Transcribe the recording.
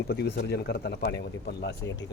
गणपती विसर्जन करताना पाण्यामध्ये पडला असं या ठिकाणी.